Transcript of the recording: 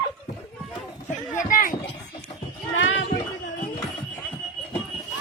না।